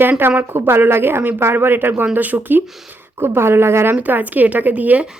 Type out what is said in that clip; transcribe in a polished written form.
Saint আমার খুব ভালো লাগে, আমি বারবার এটার গন্ধ শুকি, খুব ভালো লাগে। আর আমি তো আজকে এটাকে দিয়ে